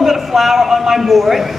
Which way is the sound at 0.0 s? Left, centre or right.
Centre.